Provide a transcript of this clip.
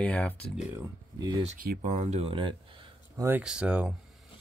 You have to do. You just keep on doing it like so.